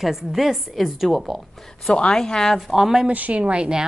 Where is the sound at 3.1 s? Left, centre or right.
Right.